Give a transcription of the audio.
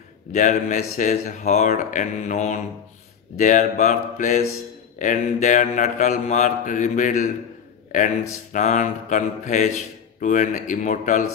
their message heard and known, their birthplace and their natal mark revealed, and stand confessed to an immortal.